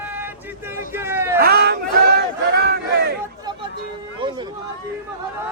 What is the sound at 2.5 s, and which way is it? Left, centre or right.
Crowd, right.